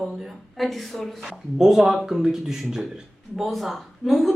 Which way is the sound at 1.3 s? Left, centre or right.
Centre.